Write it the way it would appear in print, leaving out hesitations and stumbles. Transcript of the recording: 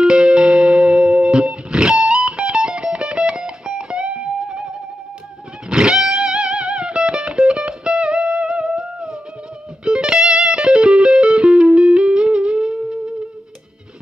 (no speech)